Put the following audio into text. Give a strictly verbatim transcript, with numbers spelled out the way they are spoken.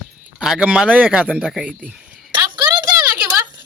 अगं, मला एक हाताने टाका येते. आप करत जा ना की बा.